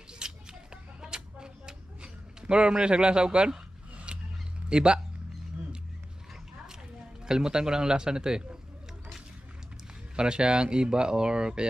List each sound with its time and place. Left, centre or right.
0.2 s a sound: right
2.4 s a man's voice: right
3.9 s a sound: right
4.6 s a man's voice: right
7.2 s speech: right
10.1 s speech: right